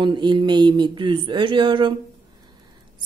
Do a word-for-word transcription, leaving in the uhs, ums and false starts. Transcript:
İlmeğimi düz örüyorum.